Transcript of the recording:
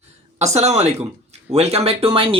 আসসালামু আলাইকুম, welcome back to my new.